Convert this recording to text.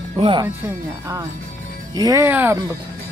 What? Virginia. Yeah.